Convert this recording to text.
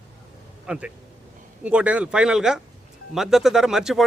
అంతే. ఇంకోటి ఫైనల్గా మద్దతు ధర మర్చిపోండి.